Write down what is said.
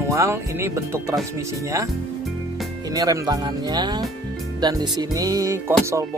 Manual, ini bentuk transmisinya, ini rem tangannya, dan di sini konsol.